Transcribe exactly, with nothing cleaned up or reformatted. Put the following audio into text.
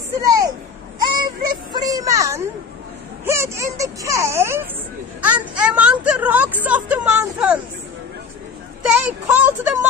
Slave, every free man hid in the caves and among the rocks of the mountains. They called to the